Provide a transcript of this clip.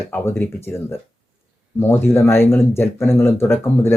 അവതരിപ്പിച്ചിരുന്നത്. മോദിയുടെ നയങ്ങളും ജൽപ്പനങ്ങളും തുടക്കം മുതലേ.